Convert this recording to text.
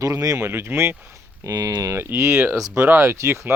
Дурними людьми і збирають їх на.